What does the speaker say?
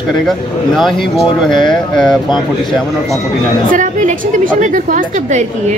करेगा, ना ही वो जो है फॉर्म 47 और फॉर्म 49। सर, आपने इलेक्शन कमीशन में दरख्वास्त कब दायर की है?